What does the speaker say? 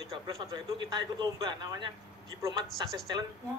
13 pada itu kita ikut lomba namanya Diplomat Success Challenge.